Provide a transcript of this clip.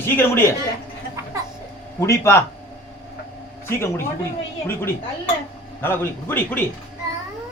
சீக்கிரம் குடி, குடிப்பா, சீக்கிரம் குடி, குடி குடி குடி, நல்லா குடி குடி குடி.